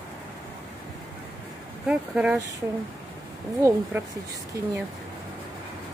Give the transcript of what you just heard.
Как хорошо. Волн практически нет.